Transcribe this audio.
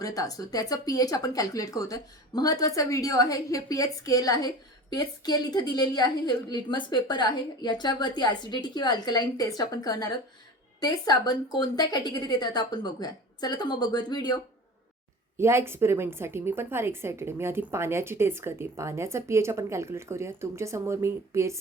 असतो, त्याचा पीएच आपण कॅल्क्युलेट करतोय. महत्त्वाचा व्हिडिओ आहे. हे पीएच स्केल आहे. पीएच स्केल इथे दिलेली आहे. हे लिटमस पेपर आहे. याच्यावरती ॲसिडिटी किंवा अल्कलाईन टेस्ट आपण करणार आहोत. ते साबण कोणत्या कॅटेगरीत येतात आपण बघूया. चला तर मग बघूयात व्हिडिओ. या एक्सपेरिमेंटसाठी मी पण फार एक्सायटेड आहे. मी आधी पाण्याची टेस्ट करते. पाण्याचा पीएच आपण कॅल्क्युलेट करूया. तुमच्यासमोर मी पीएच.